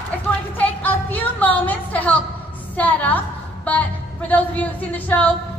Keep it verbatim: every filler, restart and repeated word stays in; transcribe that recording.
It's going to take a few moments to help set up, but for those of you who've seen the show,